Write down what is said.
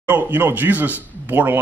You know, Jesus borderline.